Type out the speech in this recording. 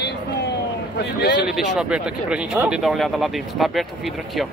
Deixa eu ver se ele deixou aberto aqui pra gente poder dar uma olhada lá dentro. Tá aberto o vidro aqui, ó.